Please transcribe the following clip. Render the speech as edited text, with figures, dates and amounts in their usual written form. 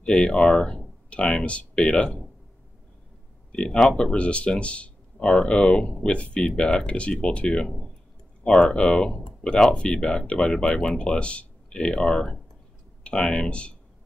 AR times beta. The output resistance, RO with feedback, is equal to RO without feedback divided by 1 plus AR times